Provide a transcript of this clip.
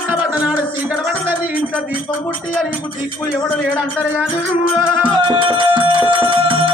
నాడు చీకటి పడుతుంది, ఇంట్లో దీపం ముట్టి నీకు దిక్కు ఎవడు లేడంటారు కాదు.